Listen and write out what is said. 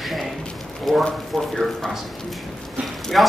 Shame or for fear of prosecution. We also